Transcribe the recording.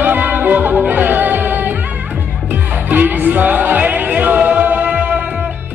Cuộc đời. Thì xa.